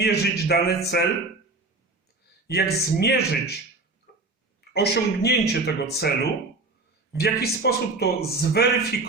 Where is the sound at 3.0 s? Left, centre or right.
Left.